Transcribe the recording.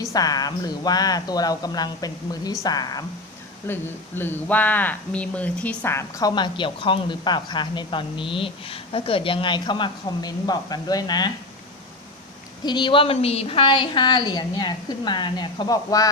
3หรือว่าตัวเรากำลังเป็นมือที่3หรือว่ามีมือที่3เข้ามาเกี่ยวข้องหรือเปล่าคะในตอนนี้ ถ้าเกิดยังไงเข้ามาคอมเมนต์บอกกันด้วยนะ ทีนี้ว่ามันมีไพ่5เหรียญเนี่ยขึ้นมาเนี่ยเขาบอกว่า